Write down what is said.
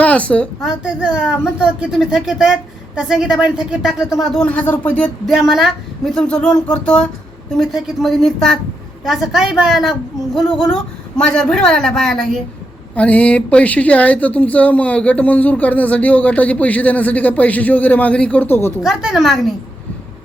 का असं? हा, ते म्हणतो की तुम्ही थकीत आहेत, त्या संगीताबाईने थकीत टाकलं, तुम्हाला 2000 रुपये द्या मला, मी तुमचं लोन करतो, तुम्ही थकीतमध्ये निघतात. ते असं काही बायाला गोलू गोलू माझ्यावर भिडवायला बायाला हे. आणि पैसे जे आहे तर तुमचं गट मंजूर करण्यासाठी व गटाचे पैसे देण्यासाठी काय पैशाची वगैरे मागणी करतो का तू? करते ना मागणी.